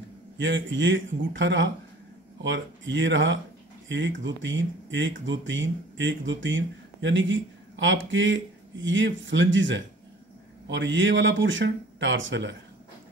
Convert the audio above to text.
ये अंगूठा रहा और ये रहा 1 2 3 1 2 3 1 2 3, यानी कि आपके ये फ्लंजेस हैं और ये वाला पोर्शन टार्सल है।